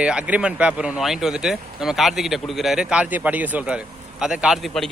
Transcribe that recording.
Agreement paper ஒன்று வாங்கிட்டு வந்துட்டு நம்ம கார்த்திகிட்ட கொடுக்குறாரு. கார்த்தியை படிக்க சொல்றாரு. அதை கார்த்திக் படிக்க.